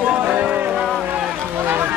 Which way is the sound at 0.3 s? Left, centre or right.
Right.